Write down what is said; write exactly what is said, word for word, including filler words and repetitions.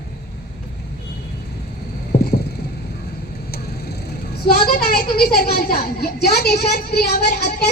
स्वागत आहे तुम्ही सर्वांचा. ज्या देशात स्त्रियांवर अत्याचार.